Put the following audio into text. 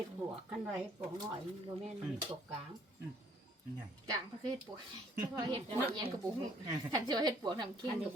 ปวกคันว่าเห็ดปวกน้อยมันบ่แม่นเห็ดปวกกลาง ใหญ่ กลางพระเฮ็ดปวกจะว่าเฮ็ดปวกอิหยังกระบุงคันสิว่าเฮ็ดปวกน้ำเค็มก็